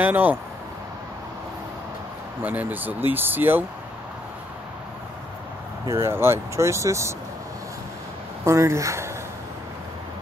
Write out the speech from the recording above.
Channel. My name is Alicio here at Life Choices. I wanted to